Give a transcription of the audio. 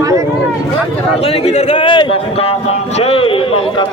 ওখানে কি দরকার? মক্কা, সেই মক্কা।